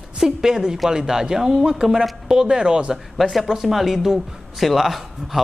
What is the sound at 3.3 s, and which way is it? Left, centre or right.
Speech, centre.